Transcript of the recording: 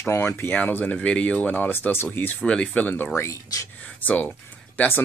Destroying pianos in the video and all that stuff, so he's really feeling the rage. So that's